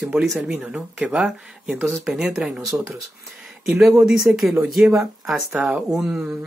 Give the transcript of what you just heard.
Simboliza el vino, ¿no? Que va y entonces penetra en nosotros. Y luego dice que lo lleva hasta un